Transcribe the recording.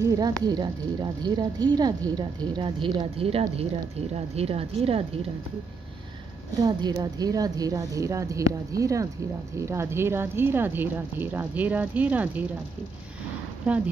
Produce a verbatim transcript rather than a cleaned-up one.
Radhe Radhe Radhe Radhe Radhe Radhe Radhe Radhe Radhe Radhe Radhe Radhe Radhe Radhe Radhe Radhe Radhe Radhe Radhe Radhe Radhe Radhe Radhe Radhe Radhe Radhe Radhe Radhe Radhe Radhe.